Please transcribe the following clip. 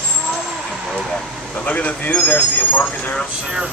You know that. But look at the view. There's the Embarcadero Center.